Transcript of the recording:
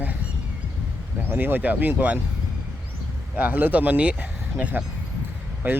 นะวันนี้ผมจะวิ่งประมาณ เริ่มต้นวันนี้นะครับ ไป